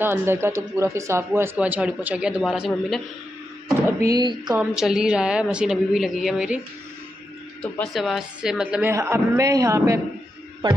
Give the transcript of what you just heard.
अंदर का, तो पूरा फिर साफ़ हुआ। इसके बाद झाड़ू पोछा किया दोबारा से मम्मी ने। तो अभी काम चल ही रहा है, मशीन अभी भी लगी है मेरी। तो बस अब आज से मतलब मैं यहाँ पे।